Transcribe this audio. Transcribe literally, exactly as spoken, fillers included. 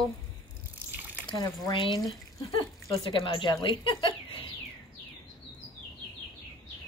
Kind of rain. It's supposed to come out gently.